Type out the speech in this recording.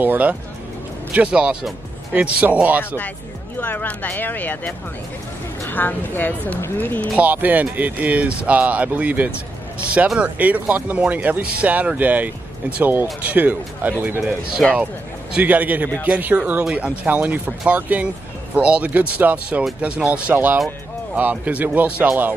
Florida. Just awesome. It's so awesome. Guys, if you are around the area, definitely come get some goodies. Pop in. It is, I believe it's 7 or 8 o'clock in the morning every Saturday until 2, I believe it is. So you got to get here, but get here early. I'm telling you, for parking, for all the good stuff, so it doesn't all sell out, because it will sell out.